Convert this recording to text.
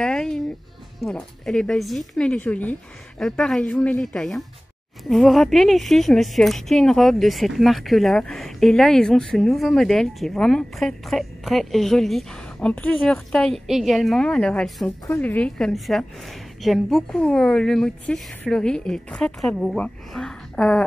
Voilà, elle est basique, mais elle est jolie. Pareil, je vous mets les tailles, hein. Vous vous rappelez les filles, je me suis acheté une robe de cette marque-là. Et là, ils ont ce nouveau modèle qui est vraiment très très très joli. En plusieurs tailles également. Alors, elles sont col V comme ça. J'aime beaucoup le motif fleuri, est très très beau, hein.